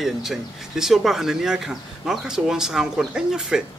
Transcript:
Yɛ nkyɛn. Seesei ɔbaa ha n'ani aka na ɔka sɛ wɔnsan nkɔ no, ɛnyɛ fɛ.